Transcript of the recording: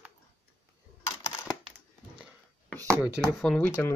Все, телефон вытянули.